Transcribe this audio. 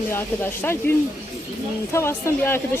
Arkadaşlar. Dün Tavas'tan bir arkadaş.